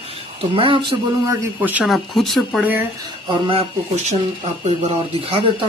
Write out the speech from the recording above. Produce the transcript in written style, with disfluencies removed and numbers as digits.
तो मैं आपसे बोलूंगा कि क्वेश्चन आप खुद से पढ़े हैं और मैं आपको क्वेश्चन आपको एक बार और दिखा देता।